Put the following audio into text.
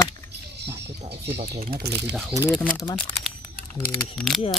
Nah, kita isi baterainya terlebih dahulu ya teman-teman. Di sini dia.